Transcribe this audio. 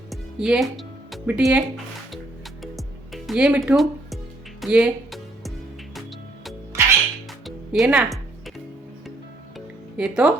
ये मिठी, ये ये मिठू, ये ये ना, येतो.